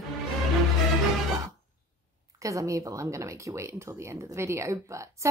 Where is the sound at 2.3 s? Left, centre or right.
Right.